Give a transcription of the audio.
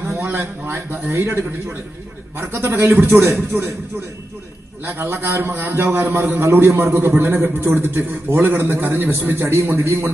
മോളെ ധൈര്യമായിട്ട് കെട്ടിച്ചൂടെ, ബർക്കത്തിന്റെ കയ്യിൽ പിടിച്ചൂടെ? എല്ലാ കള്ളക്കാരും കാഞ്ചാവുകാരന്മാർക്കും കള്ളുടിയന്മാർക്കും ഒക്കെ പെണ്ണിനെ കെട്ടിച്ചു കൊടുത്തിട്ട് ഓള് കിടന്ന് കരഞ്ഞ് വിഷമിച്ച് അടിയും കൊണ്ട് ഇടിയും കൊണ്ട്.